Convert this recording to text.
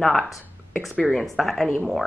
not experience that anymore.